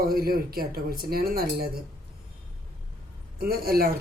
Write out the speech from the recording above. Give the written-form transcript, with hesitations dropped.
Oil ഒഴിക്കുക കേട്ടോ. വെളിച്ചെണ്ണയാണ് നല്ലത്. ഒന്ന് എല്ലായിടത്തും.